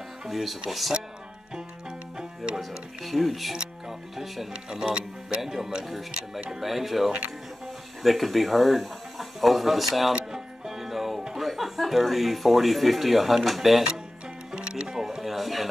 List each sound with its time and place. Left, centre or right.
0.3 s speech: centre
2.1 s music: centre
2.6 s speech: centre
4.6 s speech: centre
5.9 s speech: centre
10.3 s music: centre
14.6 s music: right
15.0 s speech: centre